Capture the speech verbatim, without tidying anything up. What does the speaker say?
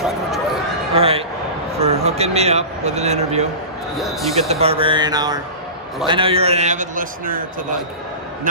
Trying to enjoy it. All right, for hooking me up with an interview. Yes. You get the Barbarian Hour. I, like I know you're an avid listener to the like it.